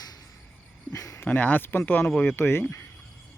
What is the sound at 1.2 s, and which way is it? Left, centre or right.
Speech, left.